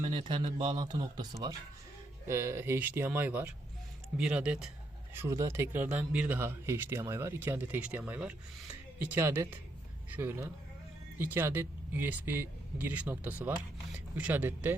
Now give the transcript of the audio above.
Hemen Ethernet bağlantı noktası var. HDMI var. Bir adet şurada tekrardan bir daha HDMI var. İki adet HDMI var. İki adet şöyle iki adet USB giriş noktası var. 3 adet de.